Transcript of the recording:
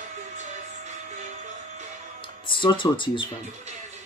Subtlety is fun.